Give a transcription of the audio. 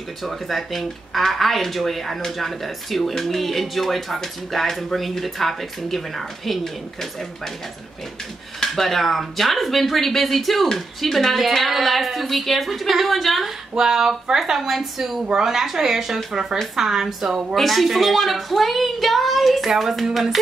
Couture, because I think I enjoy it. I know Jonna does too, and we enjoy talking to you guys and bringing you the topics and giving our opinion, because everybody has an opinion. But Jonna's been pretty busy too. She's been out of town the last 2 weekends. What you been doing, Jonna? Well, first I went to World Natural Hair Show for the first time. So World Natural And she flew on a plane, guys. I wasn't even gonna